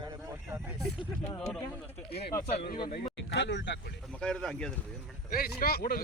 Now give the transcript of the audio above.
ಕಾಲು ಉಲ್ಟಾಕೊಳ್ಳಿ. ಮಕ ಇರೋದು ಹಂಗೆ ಅದ್ರದ್ದು, ಏನ್ ಮಾಡಕ್ಕಾಗಲ್ಲ.